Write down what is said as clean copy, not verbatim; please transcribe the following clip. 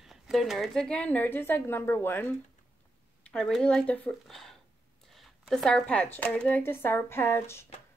The Nerds again. Nerds is like number one. I really like the Sour Patch. I really like the Sour Patch.